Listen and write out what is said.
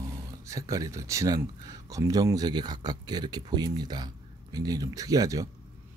색깔이 더 진한 검정색에 가깝게 이렇게 보입니다. 굉장히 좀 특이하죠.